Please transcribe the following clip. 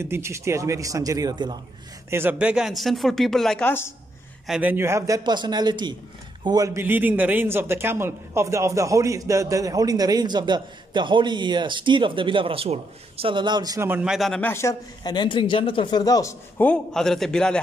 Chishti Ajmeri Sanjari radiallahu. There's a beggar and sinful people like us, and then you have that personality who will be leading the reins of the camel, of the holy, holding the reins of the holy steed of the beloved Rasul sallallahu alaihi wasallam on Maidan Mahshar and entering Jannat al-Firdaus. Who? Hazrat Bilal.